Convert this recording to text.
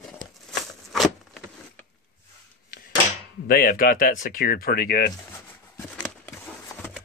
They have got that secured pretty good.